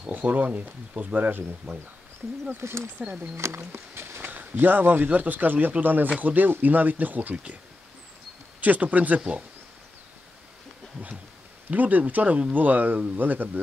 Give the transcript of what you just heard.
Охороні, по збереженню майна. Скажіть, будь ласка, чи ви всередині були? Я вам відверто скажу, я туди не заходив і навіть не хочу йти. Чисто принципово. Люди, вчора була велика.